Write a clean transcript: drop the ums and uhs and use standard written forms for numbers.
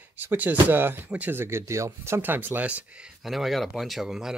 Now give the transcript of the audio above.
Which is a good deal. Sometimes less. I know I got a bunch of them.